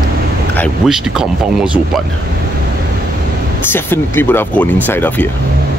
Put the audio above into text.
I wish the compound was open. Definitely would have gone inside of here.